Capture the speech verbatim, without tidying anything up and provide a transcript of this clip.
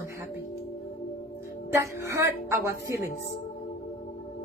Unhappy. That hurt our feelings.